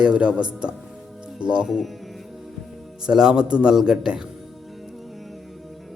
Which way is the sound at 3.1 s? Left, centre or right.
Centre.